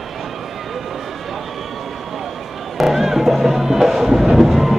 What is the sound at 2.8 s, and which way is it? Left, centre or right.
Music, centre.